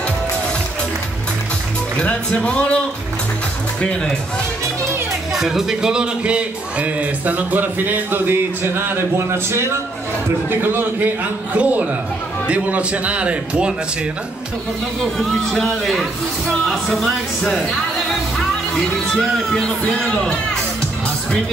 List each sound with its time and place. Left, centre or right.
2.0 s speech: centre
5.3 s a man's voice: centre; by 9.0 s right
10.6 s a man's voice: right
15.1 s speech: centre
19.1 s speech: centre